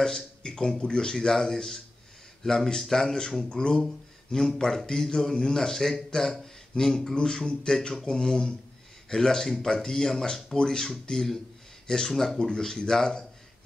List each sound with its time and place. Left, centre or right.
0.0 s speech: centre